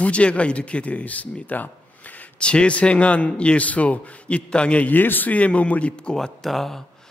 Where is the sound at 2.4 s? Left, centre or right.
Left.